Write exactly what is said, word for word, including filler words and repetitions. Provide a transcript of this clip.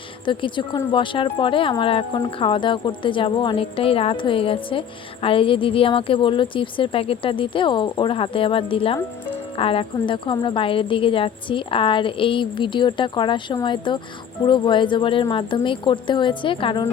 তো কিছুক্ষণ বসার পরে আমরা এখন খাওয়া দাওয়া করতে যাব, অনেকটাই রাত হয়ে গেছে। আর এই যে দিদি আমাকে বলল চিপসের প্যাকেটটা দিতে, ও ওর হাতে আবার দিলাম। আর এখন দেখো আমরা বাইরের দিকে যাচ্ছি। আর এই ভিডিওটা করার সময় তো পুরো ভয়েস ওভারের মাধ্যমেই করতে হয়েছে, কারণ।